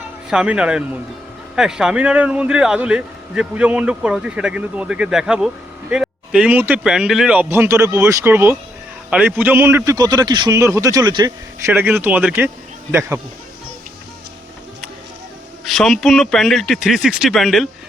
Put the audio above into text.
স্বামীনারায়ণ মন্দির। হ্যাঁ, স্বামীনারায়ণ মন্দিরের আদলে যে পূজা মণ্ডপ করা হচ্ছে সেটা কিন্তু তোমাদেরকে দেখাবো। এই মুহূর্তে প্যান্ডেলের অভ্যন্তরে প্রবেশ করব, আর এই পূজা মণ্ডপটি কতটা কি সুন্দর হতে চলেছে সেটা কিন্তু তোমাদেরকে দেখাবো। সম্পূর্ণ প্যান্ডেলটি 360 প্যান্ডেল।